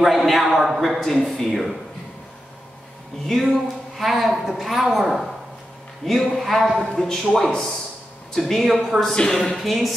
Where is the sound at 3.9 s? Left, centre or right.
Centre.